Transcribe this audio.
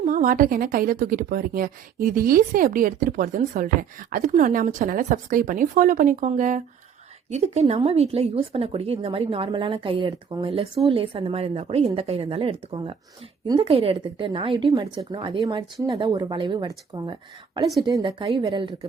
Water கேனை கையில் தூக்கிட்டு போகிறீங்க, இது ஈஸியாக எப்படி எடுத்துகிட்டு போகிறதுன்னு சொல்கிறேன். அதுக்கு முன்னாடி நம்ம சேனலை சப்ஸ்கிரைப் பண்ணி ஃபாலோ பண்ணிக்கோங்க. இதுக்கு நம்ம வீட்டில் யூஸ் பண்ணக்கூடிய இந்த மாதிரி நார்மலான கயிறு எடுத்துக்கோங்க. இல்லை ஷூ லேஸ் அந்த மாதிரி இருந்தால் கூட எந்த கயிறு இருந்தாலும் எடுத்துக்கோங்க. இந்த கயிறை எடுத்துக்கிட்டு நான் எப்படி மடிச்சிருக்கணும் அதே மாதிரி சின்னதாக ஒரு வளைவு வடிச்சுக்கோங்க. வளைச்சிட்டு இந்த கை விரல் இருக்குது.